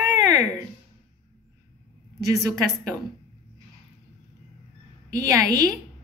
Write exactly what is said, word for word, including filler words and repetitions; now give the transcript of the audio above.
Diz o Cascão. E aí?